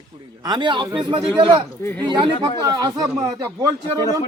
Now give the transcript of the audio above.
आम्ही ऑफिसमध्ये गेलो की यांनी फक्त असं त्या गोल चेअरवर येऊन.